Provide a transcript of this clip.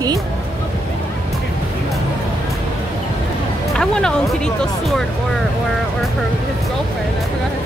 I want to own Kirito's sword or his girlfriend. I forgot his